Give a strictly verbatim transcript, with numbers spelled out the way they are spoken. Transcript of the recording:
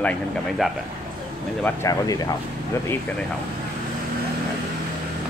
Lành hơn cả máy giặt ạ. Máy rửa bát chả có gì để hỏng, rất ít cái này hỏng. Đấy.